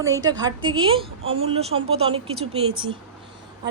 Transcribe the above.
এইটা ঘাঁটতে গিয়ে অমূল্য সম্পদ অনেক কিছু পেয়েছি। আর